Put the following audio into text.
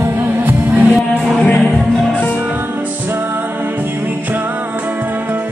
Sun, sun, here we come.